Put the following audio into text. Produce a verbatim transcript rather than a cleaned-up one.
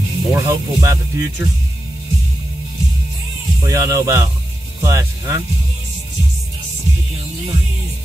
More hopeful about the future. What y'all know about classic, huh?